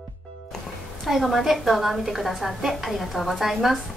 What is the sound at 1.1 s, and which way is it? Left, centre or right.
A woman's voice, centre.